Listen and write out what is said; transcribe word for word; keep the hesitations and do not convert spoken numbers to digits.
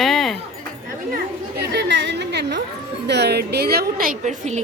হ্যাঁ। এটা না জানি কেন ডেজাভু টাইপের ফিলিং।